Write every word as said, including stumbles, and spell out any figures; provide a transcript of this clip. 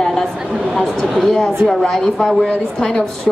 That's, that's too Yes, you are right. If I wear this kind of.